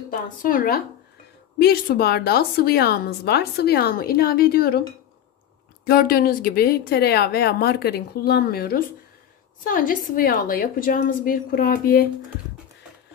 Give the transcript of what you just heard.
Sonra bir su bardağı sıvı yağımız var. Sıvı yağımı ilave ediyorum. Gördüğünüz gibi tereyağı veya margarin kullanmıyoruz. Sadece sıvı yağla yapacağımız bir kurabiye.